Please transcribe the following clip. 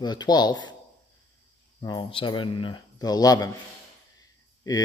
The 12th, no, 7, the 11th.